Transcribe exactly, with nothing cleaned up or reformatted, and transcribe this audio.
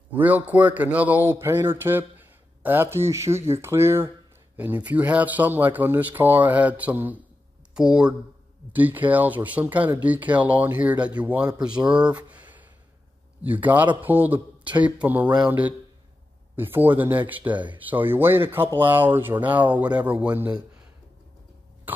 Real quick, another old painter tip. After you shoot your clear, and if you have something like on this car, I had some Ford decals or some kind of decal on here that you want to preserve, you gotta pull the tape from around it before the next day. So you wait a couple hours or an hour or whatever when the